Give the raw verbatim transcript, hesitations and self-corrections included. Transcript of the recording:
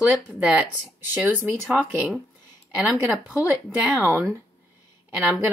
Clip that shows me talking, and I'm gonna pull it down, and I'm gonna